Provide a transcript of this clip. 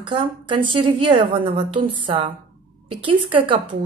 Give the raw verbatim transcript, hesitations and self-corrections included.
Консервированного тунца, пекинская капуста.